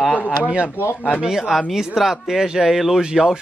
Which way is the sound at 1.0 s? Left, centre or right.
Centre.